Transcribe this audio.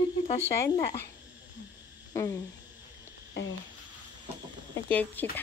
Tao sáng nè. Ừ. Chị.